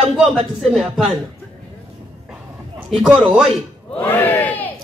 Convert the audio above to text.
Mgomba tuseme hapana. Ikoro oi!